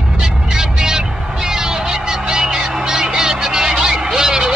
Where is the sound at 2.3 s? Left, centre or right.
Centre.